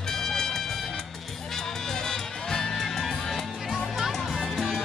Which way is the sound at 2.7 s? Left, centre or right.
Centre.